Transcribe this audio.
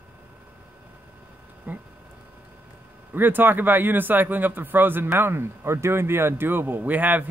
We're going to talk about unicycling up the frozen mountain or doing the undoable. We have